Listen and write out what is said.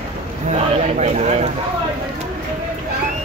Anh.